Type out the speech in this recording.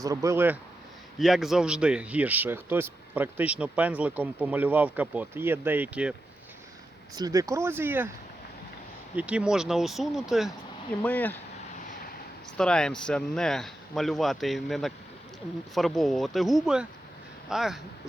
Зробили, як завжди, гірше. Хтось практично пензликом помалював капот. Є деякі сліди корозії, які можна усунути, і ми стараємося не малювати і не нафарбовувати губи, а